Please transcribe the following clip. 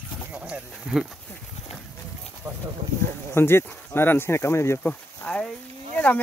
Honjit, na·ara an·seng nikama ia biapko?